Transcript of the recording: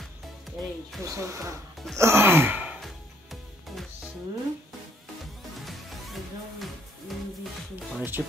Peraí, deixa eu soltar. Assim. Fazer um bichinho. Partiu.